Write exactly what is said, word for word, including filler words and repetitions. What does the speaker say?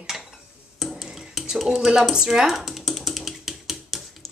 Till all the lumps are out.